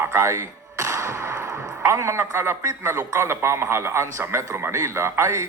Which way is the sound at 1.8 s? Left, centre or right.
Right.